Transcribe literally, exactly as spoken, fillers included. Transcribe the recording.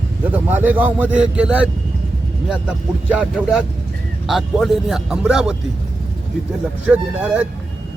जसं मालेगावमध्ये हे केलं आहे, मी आता पुढच्या आठवड्यात अकोले आणि अमरावती इथे लक्ष देणार आहेत.